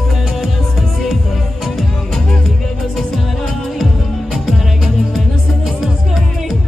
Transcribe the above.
Pero despacito, que diga cosas al oído, para que te acuerdes si no estás conmigo.